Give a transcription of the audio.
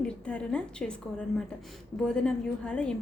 నిర్ధారణ చేసుకోవాలన్నమాట. బోధనా వ్యూహాల.